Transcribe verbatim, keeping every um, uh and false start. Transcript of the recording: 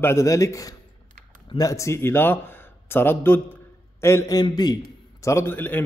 بعد ذلك نأتي إلى تردد L M B. تردد L M.